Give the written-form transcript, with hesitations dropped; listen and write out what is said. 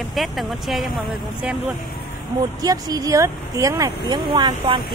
Em test từng con xe cho mọi người cùng xem luôn. Một chiếc Sirius tiếng này, tiếng hoàn toàn.